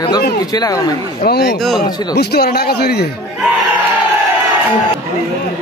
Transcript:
কিছুই লাগালো নাকি? বুঝতে পারে টাকা চুরি যে।